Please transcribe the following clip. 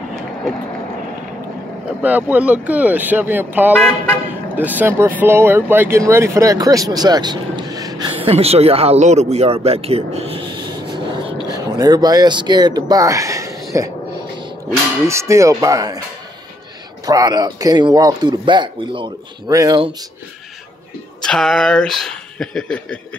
That bad boy look good. Chevy Impala, December flow. Everybody getting ready for that Christmas action. Let me show you how loaded we are back here. When everybody else scared to buy, we still buying product. Can't even walk through the back. We loaded rims, tires.